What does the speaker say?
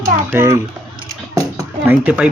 Okay. 95.